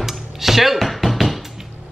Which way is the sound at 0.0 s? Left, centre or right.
Centre.